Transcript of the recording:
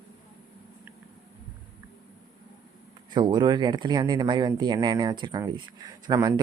So ஒரு ஒரு இடத்துலையும் வந்து இந்த மாதிரி வந்து எண்ணெய் எண்ணெய் வச்சுருக்காங்க கைஸ். ஸோ நம்ம வந்து.